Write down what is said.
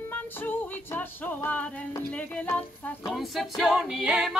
Mantxu itsasoaren lege latza. Konzepzioni.